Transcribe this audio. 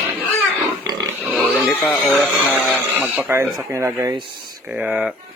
So, hindi pa oras na magpakain sa kanila, guys. Kaya